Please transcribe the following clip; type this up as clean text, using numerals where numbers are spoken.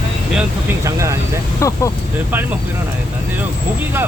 매운 토핑 장난 아닌데? 네, 빨리 먹고 일어나야겠다. 근데 여기 고기가.